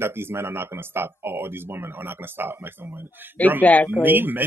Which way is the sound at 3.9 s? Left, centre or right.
Right.